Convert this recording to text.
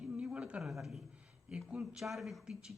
निवड करण्यात आली. एकूण 4 व्यक्तीची.